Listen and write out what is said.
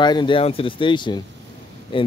Riding down to the station, and